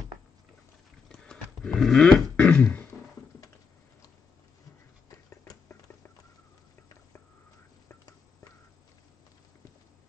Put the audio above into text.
(no speech)